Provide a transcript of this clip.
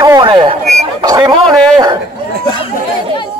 Simone! Simone!